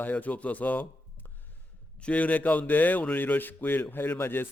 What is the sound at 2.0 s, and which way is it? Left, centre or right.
Speech, centre.